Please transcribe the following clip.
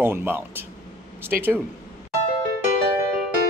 Phone mount. Stay tuned.